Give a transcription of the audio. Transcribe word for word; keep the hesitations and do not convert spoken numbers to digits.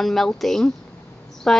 Melting. But